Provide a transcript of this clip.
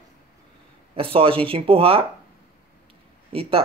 É só a gente empurrar e tá.